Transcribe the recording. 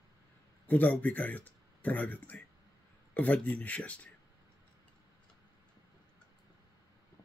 Куда убегает праведный в дни несчастья?